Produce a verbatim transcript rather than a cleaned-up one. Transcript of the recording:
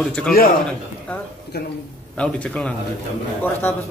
Dicekel polisi nang ndi? Hah? Tahu dicekel nang ndi? Polrestabes.